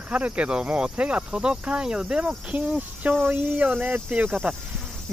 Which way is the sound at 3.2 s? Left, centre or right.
Right.